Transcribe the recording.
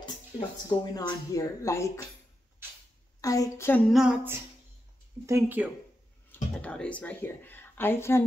What's going on here? Like, I cannot, thank you. My daughter is right here. I